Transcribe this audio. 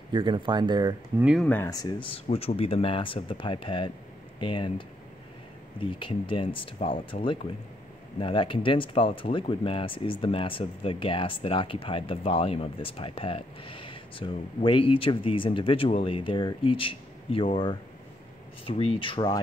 You're going to find their new masses, which will be the mass of the pipette and the condensed volatile liquid. Now that condensed volatile liquid mass is the mass of the gas that occupied the volume of this pipette. So weigh each of these individually. They're each your 3